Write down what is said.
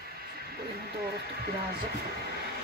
Boyunu doğrulttuk birazcık.